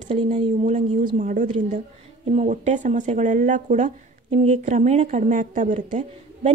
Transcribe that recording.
ಸಲಿನ ನೀವು ಮೂಲಂಗಿ ಯೂಸ್ ಮಾಡೋದ್ರಿಂದ ನಿಮ್ಮ ಹೊಟ್ಟೆ ಸಮಸ್ಯೆಗಳೆಲ್ಲ ಕೂಡ ನಿಮಗೆ ಕ್ರಮೇಣ ಕಡಿಮೆ ಆಗ್ತಾ ಬರುತ್ತೆ. ಬನ್ನಿ.